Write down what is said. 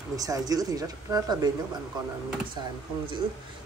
Mình xài giữ thì rất rất là bền các bạn, còn là mình xài mà không giữ.